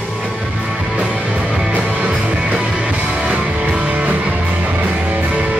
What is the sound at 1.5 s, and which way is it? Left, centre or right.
Music, centre.